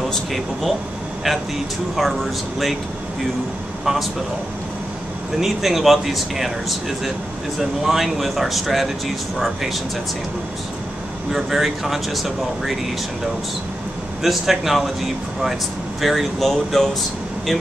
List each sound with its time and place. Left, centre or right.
0.0 s speech: centre
2.0 s speech: centre
5.4 s speech: centre
7.8 s speech: centre
11.3 s speech: centre
14.2 s speech: centre